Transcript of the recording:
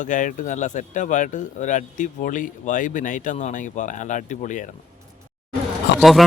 ഒക്കെ ആയിട്ട് നല്ല സെറ്റപ്പായിട്ട് ഒരു അടിപൊളി വൈബ് നൈറ്റ് എന്ന് വേണമെങ്കിൽ പറയാം. നല്ല അടിപൊളിയായിരുന്നു. അപ്പോൾ.